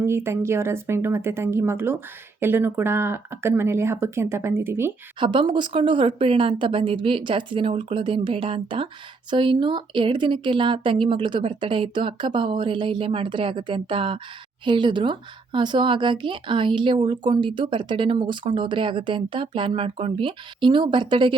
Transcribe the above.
ತಂಗಿ ಅವರ ಹಸ್ಬೆಂಡು ಮತ್ತು ತಂಗಿ ಮಗಳು ಎಲ್ಲನೂ ಕೂಡ ಅಕ್ಕನ ಮನೇಲಿ ಹಬ್ಬಕ್ಕೆ ಅಂತ ಬಂದಿದ್ದೀವಿ. ಹಬ್ಬ ಮುಗಿಸ್ಕೊಂಡು ಹೊರಟ್ಬಿಡೋಣ ಅಂತ ಬಂದಿದ್ವಿ, ಜಾಸ್ತಿ ದಿನ ಉಳ್ಕೊಳ್ಳೋದೇನು ಬೇಡ ಅಂತ. ಸೊ ಇನ್ನು 2 ದಿನಕ್ಕೆಲ್ಲ ತಂಗಿ ಮಗಳದ್ದು ಬರ್ತಡೇ ಇತ್ತು. ಅಕ್ಕ ಭಾವ ಅವರೆಲ್ಲ ಇಲ್ಲೇ ಮಾಡಿದ್ರೆ ಆಗುತ್ತೆ ಅಂತ ಹೇಳಿದ್ರು. ಸೊ ಹಾಗಾಗಿ ಇಲ್ಲೇ ಉಳ್ಕೊಂಡಿದ್ದು ಬರ್ತಡೇನೂ ಮುಗಿಸ್ಕೊಂಡು ಹೋದರೆ ಆಗುತ್ತೆ ಅಂತ ಪ್ಲ್ಯಾನ್ ಮಾಡ್ಕೊಂಡ್ವಿ. ಇನ್ನು ಬರ್ತಡೇಗೆ.